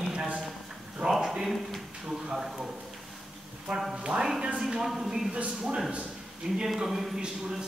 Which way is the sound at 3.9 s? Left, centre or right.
Centre.